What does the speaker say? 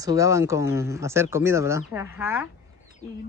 Jugaban con hacer comida, ¿verdad? Ajá. Y